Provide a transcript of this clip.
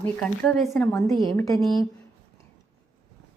మీ కంట్లో వేసిన మందు ఏమిటని?